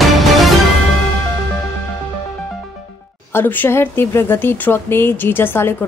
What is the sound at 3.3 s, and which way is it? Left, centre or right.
Speech, left.